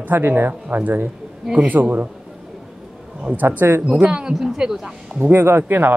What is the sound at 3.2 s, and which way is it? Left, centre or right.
Speech, right.